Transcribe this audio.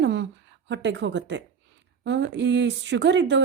ನಮ್ಮ ಹೊಟ್ಟೆಗೆ ಹೋಗುತ್ತೆ. ಈ ಶುಗರ್ ಇದ್ದವರು.